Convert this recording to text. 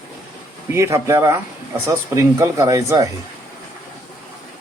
पीठ आपल्याला असं स्प्रिंकल करायचं आहे.